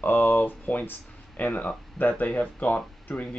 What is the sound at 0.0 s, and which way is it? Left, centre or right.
Speech, left.